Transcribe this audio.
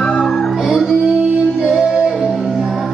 Any day.